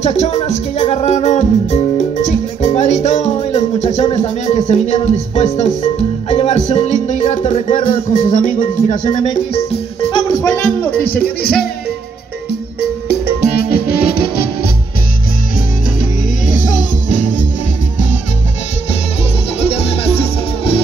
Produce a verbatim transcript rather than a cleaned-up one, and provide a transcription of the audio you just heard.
Muchachonas que ya agarraron chicle, compadrito, y los muchachones también que se vinieron dispuestos a llevarse un lindo y grato recuerdo con sus amigos de Inspiración M X. Vámonos bailando, dice que dice. Vamos a zapatearle macizo.